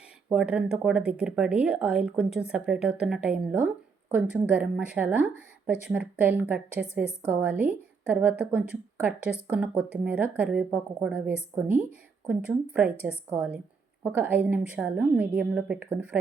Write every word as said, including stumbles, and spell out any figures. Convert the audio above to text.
Water అంతా కూడా దగ్గర పడి ఆయిల్ కొంచెం సపరేట్ అవుతున్న టైంలో కొంచెం గరం మసాలా, పచ్చిమిరపకాయలను కట్ చేసి వేసుకోవాలి. తర్వాత కొంచెం కట్ చేసుకున్న కొత్తిమీర, కరివేపాకు కూడా వేసుకొని కొంచెం ఫ్రై చేసుకోవాలి. ఒక ఐదు నిమిషాలు మీడియంలో పెట్టుకుని ఫ్రై.